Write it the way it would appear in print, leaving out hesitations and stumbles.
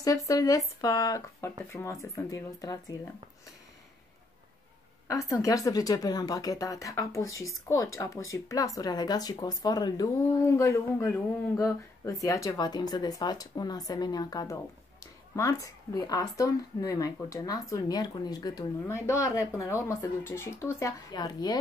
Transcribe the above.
Aștept să-l desfac. Foarte frumoase sunt ilustrațiile. Aston chiar se pricepe la împachetat. A pus și scoci, a pus și plasuri, a legat și cu o sfoară lungă, lungă, lungă. Îți ia ceva timp să desfaci un asemenea cadou. Marți, lui Aston nu-i mai curge nasul, miercuri nici gâtul nu-l mai doare, până la urmă se duce și tusea, iar el